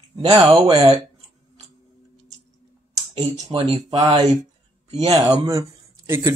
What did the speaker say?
Now at 8:25 p.m., it could